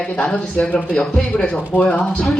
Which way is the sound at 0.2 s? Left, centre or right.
Centre.